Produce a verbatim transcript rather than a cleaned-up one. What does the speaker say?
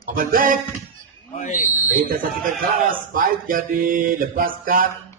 Open back. Kita saksikan keras baik jadi lepaskan.